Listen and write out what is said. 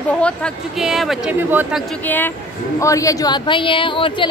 बहुत थक चुके हैं, बच्चे भी बहुत थक चुके हैं और ये जवाद भाई हैं और चले।